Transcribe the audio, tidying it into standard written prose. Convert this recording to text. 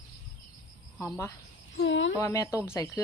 หอมปะ หอม เพราะว่าแม่ต้มใส่เครื่อง